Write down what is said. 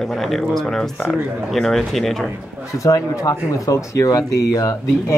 When I knew was when I was that, a teenager. So tonight you were talking with folks here at the